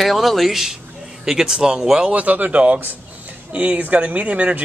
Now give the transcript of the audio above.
On a leash. He gets along well with other dogs. He's got a medium energy.